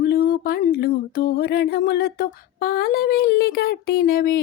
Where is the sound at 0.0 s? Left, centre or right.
Left.